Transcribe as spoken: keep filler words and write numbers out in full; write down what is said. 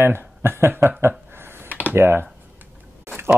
Yeah.